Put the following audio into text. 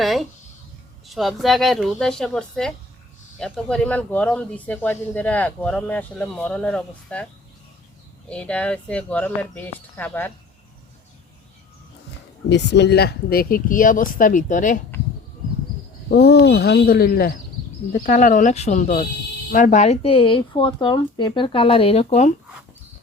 নাই, সব জায়গায় রোদ এসে পড়ছে। এত পরিমাণ গরম দিছে কয়দিন ধরে, গরমে আসলে মরণের অবস্থা। এইটা হচ্ছে গরমের বেস্ট খাবার। বিসমিল্লাহ, দেখি কি অবস্থা ভিতরে। ও আলহামদুলিল্লাহ, কালার অনেক সুন্দর। আমার বাড়িতে এই প্রথম পেঁপের কালার এরকম।